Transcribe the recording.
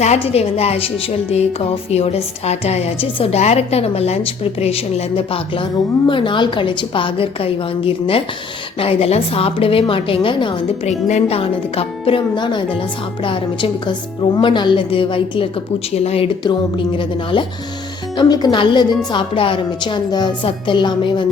Saturday வந்து as usual டே காஃபியோட start ஆயாச்சு. So டைரெக்டாக நம்ம லஞ்ச் ப்ரிப்பரேஷன்லேருந்து பார்க்கலாம். ரொம்ப நாள் கழித்து பாகற்காய் வாங்கியிருந்தேன். நான் இதெல்லாம் சாப்பிடவே மாட்டேங்க. நான் வந்து ப்ரெக்னென்ட் ஆனதுக்கப்புறம் தான் நான் இதெல்லாம் சாப்பிட ஆரம்பித்தேன். Because ரொம்ப நல்லது, வயிற்றில் இருக்க பூச்சியெல்லாம் எடுத்துரும் அப்படிங்கிறதுனால நம்மளுக்கு நல்லதுன்னு சாப்பிட ஆரம்பித்தேன். அந்த சத்து எல்லாமே வந்து.